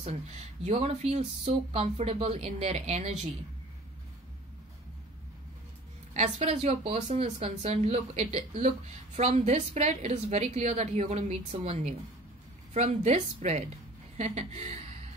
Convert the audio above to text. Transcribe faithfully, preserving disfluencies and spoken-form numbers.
You're going to feel so comfortable in their energy. As far as your person is concerned, look, it look from this spread, it is very clear that you're going to meet someone new. From this spread,